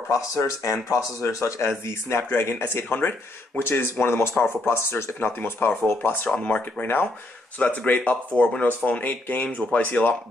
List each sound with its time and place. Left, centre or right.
0.7 s speech: left
6.3 s speech: centre
6.8 s speech: left